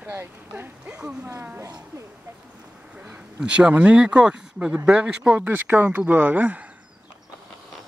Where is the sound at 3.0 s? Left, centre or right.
Centre.